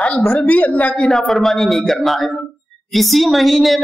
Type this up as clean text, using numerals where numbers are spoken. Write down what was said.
साल भर भी अल्लाह की नाफरमानी नहीं करना है। किसी महीने।